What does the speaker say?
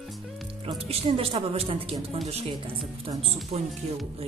Pronto, isto ainda estava bastante quente quando eu cheguei a casa, portanto suponho que eu